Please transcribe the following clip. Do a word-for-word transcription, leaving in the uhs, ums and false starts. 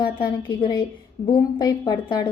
ఘాతానికి గురై భూమిపై పడతాడు.